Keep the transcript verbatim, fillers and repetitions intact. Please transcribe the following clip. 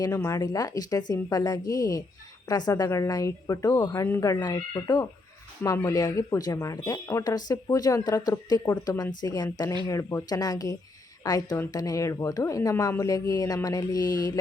ಏನೂ ಮಾಡಿಲ್ಲ, ಇಷ್ಟೇ ಸಿಂಪಲ್ಲಾಗಿ ಪ್ರಸಾದಗಳನ್ನ ಇಟ್ಬಿಟ್ಟು ಹಣ್ಣುಗಳನ್ನ ಇಟ್ಬಿಟ್ಟು ಮಾಮೂಲಿಯಾಗಿ ಪೂಜೆ ಮಾಡಿದೆ. ಒಟ್ರಾಸಿ ಪೂಜೆ ಒಂಥರ ತೃಪ್ತಿ ಕೊಡ್ತು ಮನಸ್ಸಿಗೆ ಅಂತಲೇ ಹೇಳ್ಬೋದು, ಚೆನ್ನಾಗಿ ಆಯಿತು ಅಂತಲೇ ಹೇಳ್ಬೋದು. ಇನ್ನು ಮಾಮೂಲಿಯಾಗಿ ನಮ್ಮ ಮನೇಲಿ.